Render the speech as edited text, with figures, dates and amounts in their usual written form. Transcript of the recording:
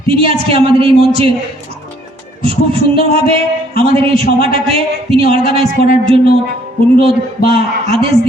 তিনি আজকে আমাদের এই মঞ্চে খুব সুন্দরভাবে আমাদের এই সভাটাকে তিনি অর্গানাইজ করার জন্য অনুরোধ বা আদেশ।